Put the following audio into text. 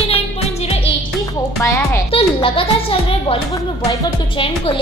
9.08 ही हो पाया है। तो लगातार चल रहे बॉलीवुड में बॉयकॉट के ट्रेंड को।